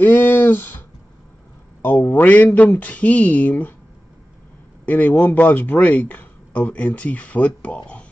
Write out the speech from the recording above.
Is a random team in a one-box break of NTFootball.